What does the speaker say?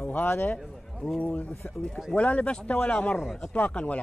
وهذا ولا لبسته ولا مرة اطلاقا ولا.